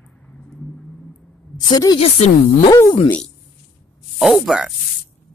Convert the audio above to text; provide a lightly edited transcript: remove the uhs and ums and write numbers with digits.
So they just moved me over.